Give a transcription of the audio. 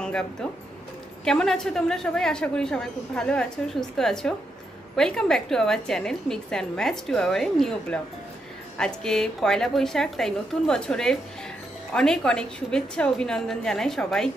বঙ্গাব্দ। কেমন আছো তোমরা সবাই? আশা করি সবাই খুব ভালো আছো, সুস্থ আছো। Welcome back to our channel Mix and Match to our new blog. আজকে পয়লা বৈশাখ, তাই নতুন বছরের অনেক অনেক শুভেচ্ছা অভিনন্দন জানাই সবাই।